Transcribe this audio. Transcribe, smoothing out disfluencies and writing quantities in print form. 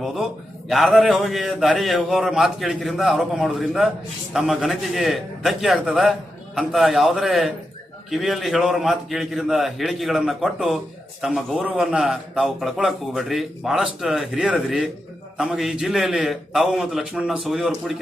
ಯಾರ್ದಾರೇ ಹೋಗಿ ದಾರಿಗೆ ಹೋಗೋರ ಮಾತು ಕೇಳಿದ್ರಿಂದ ಆರೋಪ ಮಾಡೋದ್ರಿಂದ ತಮ್ಮ ಘನತೆಗೆ ಧಕ್ಕೆ ಆಗ್ತದ ಅಂತ. ಯಾವುದೇ ಕಿವಿಯಲ್ಲಿ ಹೇಳೋರ ಮಾತು ಕೇಳಿಕಿರಿಂದ ಹೇಳಿಕೆಗಳನ್ನ ಕೊಟ್ಟು ತಮ್ಮ ಗೌರವವನ್ನ ತಾವು ಕಳ್ಕೊಳಕ್ ಹೋಗ್ಬೇಡ್ರಿ. ಬಹಳಷ್ಟು ಹಿರಿಯರದಿರಿ. ತಮಗೆ ಈ ಜಿಲ್ಲೆಯಲ್ಲಿ ತಾವು ಮತ್ತು ಲಕ್ಷ್ಮಣ ಸವದಿಯವರು ಕೂಡಿ.